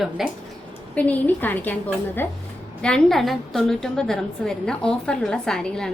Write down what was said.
ഉണ്ട്. പിന്നെ ഇനി കാണിക്കാൻ പോകുന്നത് രണ്ടെണ്ണം 99 ദിർഹംസ് വരുന്ന ഓഫറിലുള്ള സാരികളാണ്.